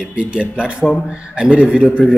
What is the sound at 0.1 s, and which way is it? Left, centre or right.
A man's voice, centre.